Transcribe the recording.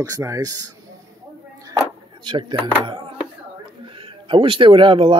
Looks nice. Check that out. I wish they would have a lot.